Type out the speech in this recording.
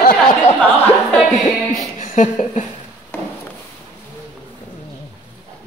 안 돼도 마음 안 상해.